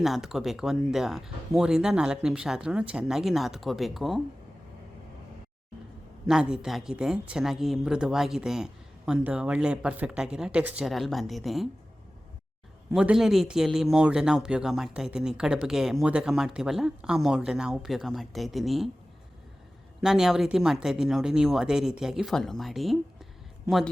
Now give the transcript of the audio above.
ನಾದ್ಕೋಬೇಕು. ಒಂದು 3ರಿಂದ 4 ನಿಮಿಷ ಆದ್ರೂ ಚೆನ್ನಾಗಿ ನಾದ್ಕೋಬೇಕು. ನಾದಿದ್ದಾಗಿದೆ, ಚೆನ್ನಾಗಿ ಮೃದುವಾಗಿದೆ, ಒಂದು ಒಳ್ಳೆ ಪರ್ಫೆಕ್ಟಾಗಿರೋ ಟೆಕ್ಸ್ಚರಲ್ಲಿ ಬಂದಿದೆ. ಮೊದಲನೇ ರೀತಿಯಲ್ಲಿ ಮೌಲ್ಡನ್ನು ಉಪಯೋಗ ಮಾಡ್ತಾಯಿದ್ದೀನಿ. ಕಡುಬಿಗೆ ಮೋದಕ ಮಾಡ್ತೀವಲ್ಲ, ಆ ಮೌಲ್ಡನ್ನು ಉಪಯೋಗ ಮಾಡ್ತಾಯಿದ್ದೀನಿ. ನಾನು ಯಾವ ರೀತಿ ಮಾಡ್ತಾಯಿದ್ದೀನಿ ನೋಡಿ, ನೀವು ಅದೇ ರೀತಿಯಾಗಿ ಫಾಲೋ ಮಾಡಿ. ಮೊದಲು.